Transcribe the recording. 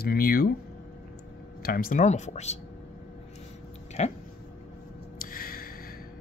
Mu times the normal force. Okay.